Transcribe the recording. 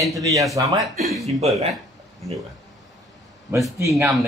Entry yang selamat, simple eh. Tunjukkan. Mesti ngam.